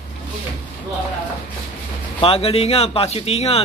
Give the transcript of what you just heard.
Pagalingan, pasyutingan.